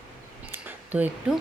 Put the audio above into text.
তো একটু।